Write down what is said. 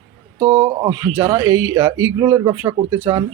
তো যারা এই এগরোলের ব্যবসা করতে চান।